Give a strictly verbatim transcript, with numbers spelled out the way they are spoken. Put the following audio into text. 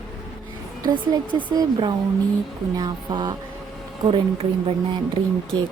Tres leches, brownie, kunafa, Korean cream bun, dream cake.